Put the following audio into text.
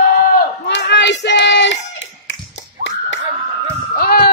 Come on, Isis! Oh!